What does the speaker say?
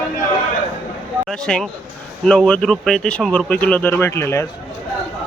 शेंग 90 रुपये ते 100 रुपये किलो दर भेटलेले आहे.